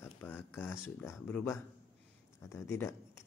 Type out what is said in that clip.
Apakah sudah berubah atau tidak?